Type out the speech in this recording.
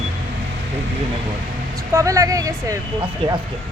এই দুজনের বোর্ড। কবে লাগাই গেছে বোর্ডটা? আজকে আজকে।